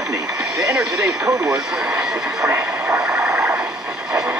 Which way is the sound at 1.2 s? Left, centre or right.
Right.